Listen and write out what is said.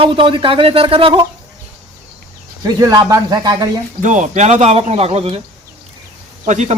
આવું તો હજી કાગળિયા તૈયાર કરી રાખો. શું શું લાવવાનું છે કાગળિયા? જો, પહેલા તો આવકનો દાખલો જોશે, પછી.